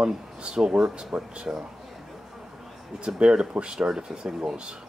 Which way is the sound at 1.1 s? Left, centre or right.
Right.